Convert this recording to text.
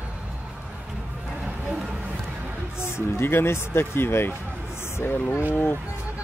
Se liga nesse daqui, velho. Cê é louco.